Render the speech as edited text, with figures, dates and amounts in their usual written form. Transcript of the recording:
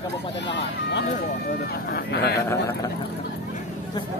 Kabupaten Lahat.